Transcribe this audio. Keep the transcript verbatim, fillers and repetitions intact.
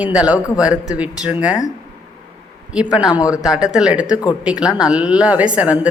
இந்த அளவுக்கு வறுத்து விட்டுருங்க. இப்போ நாம் ஒரு தட்டத்தில் எடுத்து கொட்டிக்கலாம். நல்லாவே செவந்து.